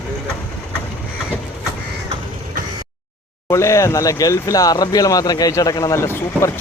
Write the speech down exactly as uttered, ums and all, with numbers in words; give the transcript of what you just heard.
പൊളേ, നല്ല ഗൾഫിലെ അറബികൾ മാത്രം കഴിച്ചടക്കണ നല്ല സൂപ്പർ.